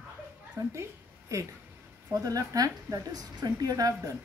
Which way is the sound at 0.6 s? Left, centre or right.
Right.